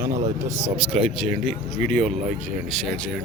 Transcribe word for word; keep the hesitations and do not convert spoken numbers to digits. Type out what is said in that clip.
Channel అయితే subscribe చేయండి, video like చేయండి, షేర్ చేయండి.